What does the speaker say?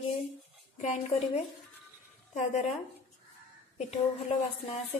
Grind କରିବେ, ତା ଦ୍ୱାରା ପିଠଉ ଭଲ ବାସ୍ନା ଆସେ।